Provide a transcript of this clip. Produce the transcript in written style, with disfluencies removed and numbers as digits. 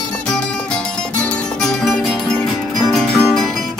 (no speech)